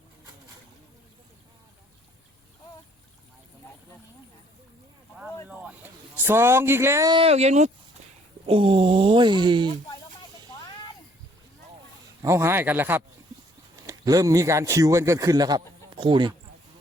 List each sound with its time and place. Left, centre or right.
5.5 s speech: centre
12.2 s a man's voice: centre